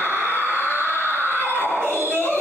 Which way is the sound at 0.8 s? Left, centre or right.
Right.